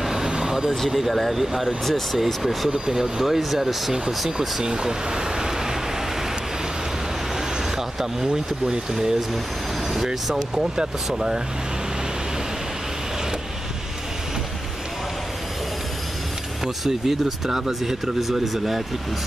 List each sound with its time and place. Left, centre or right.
0.0 s vehicle: centre
0.8 s speech: centre
7.7 s speech: centre
10.6 s speech: centre
16.8 s speech: centre